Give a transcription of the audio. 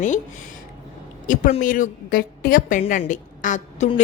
ఇప్పుడు మీరు గట్టిగా పిండండి ఆ తుండు.